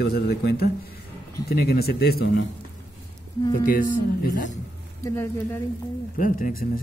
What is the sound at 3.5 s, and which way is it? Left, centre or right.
Speech, left.